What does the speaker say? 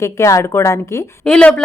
ఎక్కి ఆడుకోవడానికి. ఈ లోపల.